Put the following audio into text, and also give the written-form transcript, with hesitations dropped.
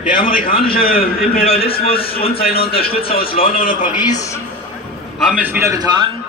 Der amerikanische Imperialismus und seine Unterstützer aus London und Paris haben es wieder getan.